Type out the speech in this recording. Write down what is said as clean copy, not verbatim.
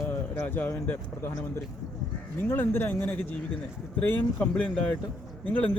രാജാവിന്റെ പ്രധാനമന്ത്രി, നിങ്ങളെന്തിനാണ് ഇങ്ങനെയൊക്കെ ജീവിക്കുന്നത്? ഇത്രയും കമ്പിളി ഉണ്ടായിട്ട് നിങ്ങളെന്തിനാ?